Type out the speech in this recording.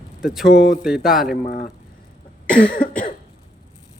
တချို့ဒေသတွေမှာ။